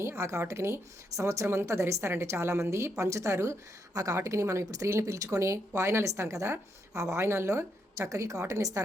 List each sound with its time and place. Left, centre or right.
0.0 s speech: right